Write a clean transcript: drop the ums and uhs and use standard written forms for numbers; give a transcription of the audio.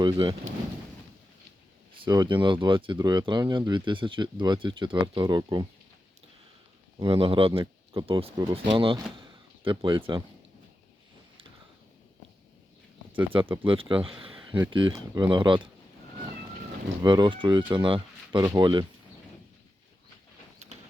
Друзі. Сьогодні у нас 22 травня 2024 року. Виноградник Котовського Руслана, теплиця. Це ця тепличка, в якій виноград вирощується на перголі.